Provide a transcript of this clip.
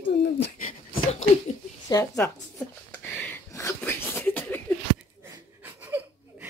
Saan ko yun isasaksak? Kabwisit talaga.